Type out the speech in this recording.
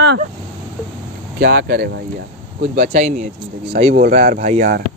क्या करे भाई यार, कुछ बचा ही नहीं है जिंदगी में। सही बोल रहा है यार भाई यार।